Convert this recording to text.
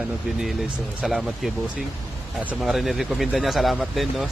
Binili. So salamat kay Bossing. At sa mga rin-recommenda niya, salamat din, no.